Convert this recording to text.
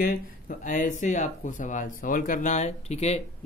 तो ऐसे आपको सवाल सॉल्व करना है, ठीक है।